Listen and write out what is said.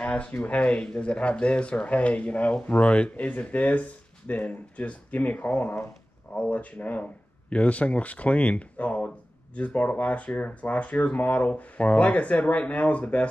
Ask you, hey, does it have this, or hey, you know, Right. is it this? Then just give me a call and I'll let you know. Yeah, this thing looks clean. Oh, just bought it last year. It's last year's model. Wow. Like I said, right now is the best.